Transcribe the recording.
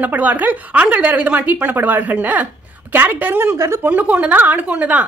பண்ணப்படுவார்கள், ஆண்கள் வேற விதமா ட்ரீட் பண்ணப்படுவார்கள்னு. கேரக்டருங்கிறது பொண்ணுக்கு ஒண்ணுதான், ஆணுக்கு ஒண்ணுதான்.